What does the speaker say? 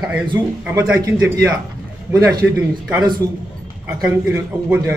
A yanzu a matakin jam'iyya muna shaidin ƙararsu akan irin abubuwan da.